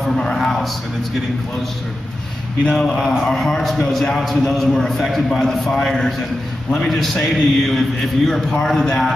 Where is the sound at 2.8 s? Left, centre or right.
Centre.